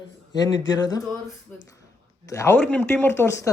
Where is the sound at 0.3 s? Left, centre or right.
Centre.